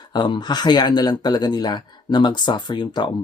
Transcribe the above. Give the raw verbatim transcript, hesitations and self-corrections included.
Um, hahayaan na lang talaga nila na mag-suffer yung taong.